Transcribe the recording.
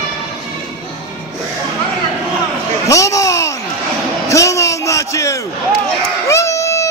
Come on! Come on, Matthew! Woo!